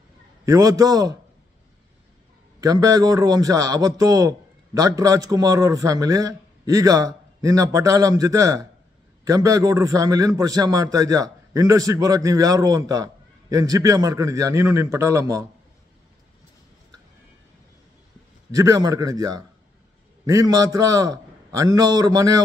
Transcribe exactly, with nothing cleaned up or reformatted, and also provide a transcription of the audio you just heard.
ಇವತ್ತು ಕೆಂಪೇಗೌಡರ ವಂಶ, ಅವತ್ತು ಡಾಕ್ಟರ್ ರಾಜ್ಕುಮಾರ್ ಅವ್ರ ಫ್ಯಾಮಿಲಿ, ಈಗ ನಿನ್ನ ಪಟಾಲಂ ಜೊತೆ ಕೆಂಪೇಗೌಡರ ಫ್ಯಾಮಿಲಿನ ಪ್ರಶ್ನೆ ಮಾಡ್ತಾ ಇದೆಯಾ, ಇಂಡಸ್ಟ್ರಿಗೆ ಬರೋಕೆ ನೀವು ಯಾರು ಅಂತ. ಏನು G P A ಮಾಡ್ಕೊಂಡಿದ್ಯಾ ನೀನು? ನಿನ್ನ ಪಟಾಲಮ್ಮ G P A ಮಾಡ್ಕೊಂಡಿದ್ಯಾ? ನೀನು ಮಾತ್ರ ಅಣ್ಣವ್ರ ಮನೆ.